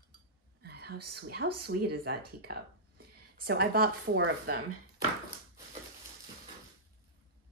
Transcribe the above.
How sweet is that teacup? So I bought 4 of them.